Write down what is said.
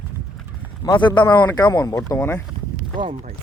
মাছের দাম এখন কেমন বর্তমানে? কম ভাই।